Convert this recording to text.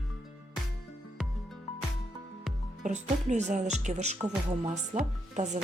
Розтоплюю залишки вершкового масла та